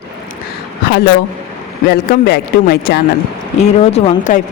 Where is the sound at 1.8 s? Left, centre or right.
Left.